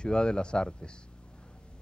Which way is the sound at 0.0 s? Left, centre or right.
Left.